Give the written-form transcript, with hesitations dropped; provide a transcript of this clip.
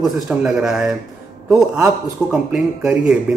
System लग रहा है, तो आप उसको कंप्लेन करिए।